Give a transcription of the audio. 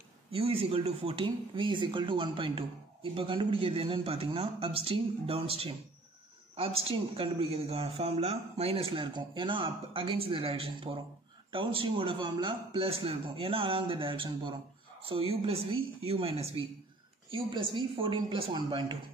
U is equal to 14, V is equal to 1.2. இப்போ கண்டுபிடிக்கிறது என்னன்னு பார்த்தீங்கன்னா upstream, down stream. Upstream கண்டுபிடிக்கிறதுக்கான formula மைனஸில் இருக்கும், ஏன்னா அப் against the direction போகிறோம். டவுன் ஸ்ட்ரீமோட ஃபார்முலா ப்ளஸில் இருக்கும், ஏன்னா along the direction போகிறோம். So U plus V, U minus V. U plus V 14 plus 1.2.